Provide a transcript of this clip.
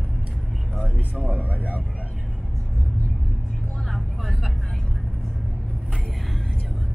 啊，你送我那个要过来。哎呀，叫。